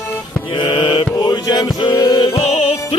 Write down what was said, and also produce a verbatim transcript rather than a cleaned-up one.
Nie pójdziem żywo.